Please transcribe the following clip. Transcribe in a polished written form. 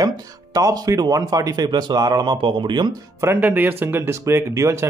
Top speed 145 plus தாராளமாக போக முடியும். Front and rear single disc brake, dual.